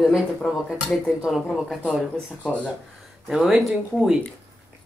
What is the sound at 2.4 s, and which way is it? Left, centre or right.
Speech, left.